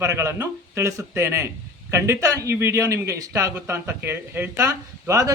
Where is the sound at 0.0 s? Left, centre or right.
Right.